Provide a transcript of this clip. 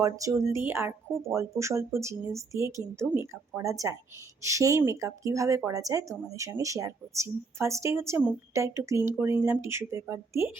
জলদি আর খুব অল্প স্বল্প জিনিস দিয়ে কিন্তু মেকআপ করা যায়। সেই মেকআপ কীভাবে করা যায় তোমাদের সঙ্গে শেয়ার করছি। ফার্স্টেই হচ্ছে মুখটা একটু ক্লিন করে নিলাম টিস্যু পেপার দিয়ে।